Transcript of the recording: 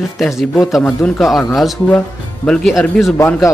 तहज़ीब व तमद्दुन का आगाज़ हुआ, बल्कि अरबी ज़ुबान का।